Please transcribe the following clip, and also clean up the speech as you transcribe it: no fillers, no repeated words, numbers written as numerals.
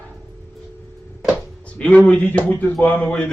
Сміливо йдіть і будьте з богами воєдині.